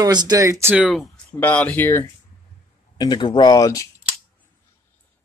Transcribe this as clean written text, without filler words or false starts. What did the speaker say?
So it's day two. I'm out here in the garage.